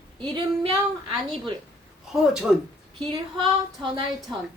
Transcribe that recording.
이름명 아니불. 허전. 빌허 전할전.